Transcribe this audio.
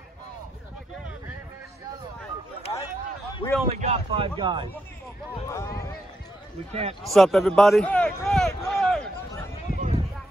We only got 5 guys. We can't. What's up, everybody?